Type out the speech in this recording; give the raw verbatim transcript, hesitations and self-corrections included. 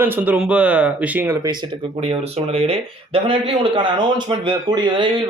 வந்து ரொம்ப விஷயங்களை பேசிட்டு இருக்கக்கூடிய ஒரு சூழ்நிலையிலே டெஃபினெட்லி உங்களுக்கான அனௌன்ஸ்மெண்ட் கூடிய விரைவில்.